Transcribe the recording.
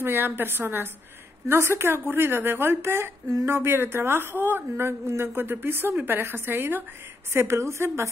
Me llaman personas. No sé qué ha ocurrido, de golpe no viene trabajo, no encuentro piso, mi pareja se ha ido, se producen